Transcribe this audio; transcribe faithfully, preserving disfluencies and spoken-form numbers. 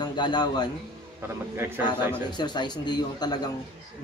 Ng galawan Para mag-exercise. Para mag-exercise, hindi yung talagang.